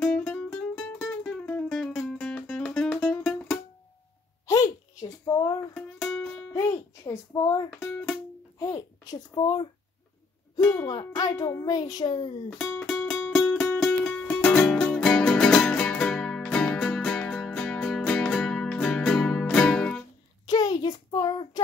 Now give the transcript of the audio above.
H is for, H is for, H is for Hula Idolmations. J is for